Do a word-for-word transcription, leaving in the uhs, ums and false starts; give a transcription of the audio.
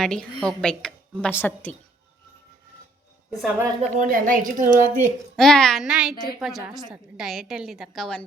ಮಾಡಿ ಹೋಗ್ಬೇಕು ಬಸ್ ಹತ್ತಿ. ಸಾಂಬಾರು ಹಾಕ್ಬೇಕು ನೋಡಿ, ಅನ್ನ ಇಟ್ಟಿಟ್ಟು. ಏ, ಅನ್ನ ಐತ್ರಿಪ್ಪ, ಜಾಸ್ತಿ ಡಯಟ್ ಅಲ್ಲಿ ಇದಕ್ಕ ಒಂದು.